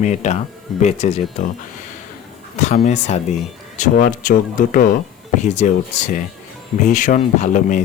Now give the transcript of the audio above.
মেয়েটা বেঁচে যেত। থামে সাদি। ছোঁয়ার চোখ দুটো ভিজে উঠছে। ভীষণ ভালো মেয়ে।